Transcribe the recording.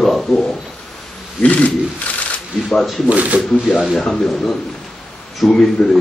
라도 미리 밑받침을 해두지 아니하면은 주민들의.